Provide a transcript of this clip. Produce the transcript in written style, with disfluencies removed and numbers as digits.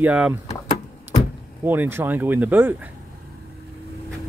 Warning triangle in the boot.